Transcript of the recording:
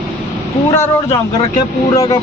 पूरा रोड जाम कर रखे है, पूरा का।